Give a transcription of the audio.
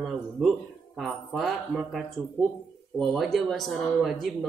Wudu kafa maka cukup wa wajib sareng wajib.